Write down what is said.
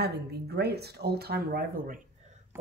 Having the greatest all-time rivalry.